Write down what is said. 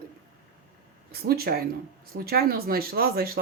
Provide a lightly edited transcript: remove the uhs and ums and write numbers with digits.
Случайно. Случайно знайшла, зайшла.